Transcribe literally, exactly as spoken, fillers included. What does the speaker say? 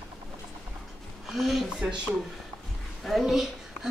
נעשה שוב. אני.